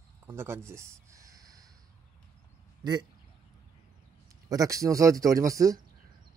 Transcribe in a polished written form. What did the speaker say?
こんな感じです。で、私の育てております。